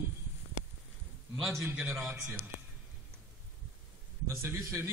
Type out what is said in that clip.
Mlađim generacijama. Da se više